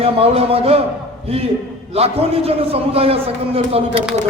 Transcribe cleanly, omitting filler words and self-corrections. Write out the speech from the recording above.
या मावळ्यामागं ही लाखोनी जनसमुदाय या संगमनेर तालुक्यातला.